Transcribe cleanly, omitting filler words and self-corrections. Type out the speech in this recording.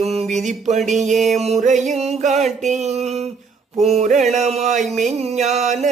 விதிப்படியே முறையுங்காட்டி பூரணமாய் மெஞ்ஞான.